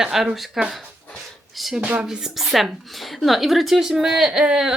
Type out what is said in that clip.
Aruśka się bawi z psem. No i wróciłyśmy.